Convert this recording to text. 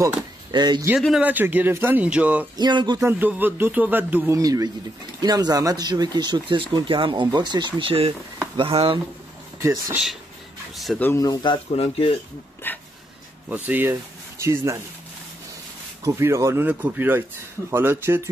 خب یه دونه بچه گرفتن اینجا، این الان گفتن دو تا و دومی رو بگیریم. این هم زحمتشو بکش و تست کن که هم unbox ش می‌شه و هم تستش. صدای اونم قطع کنم که واسه یه چیز ندیم، قانون کپی رایت. حالا چه.